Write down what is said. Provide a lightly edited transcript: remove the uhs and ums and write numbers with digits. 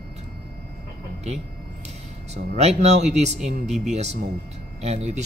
Okay, so right now it is in DBS mode and it is